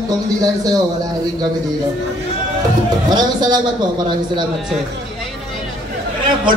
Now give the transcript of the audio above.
Kung hindi dahil sa'yo, wala rin kami dito. Maraming salamat po. Maraming salamat, sir.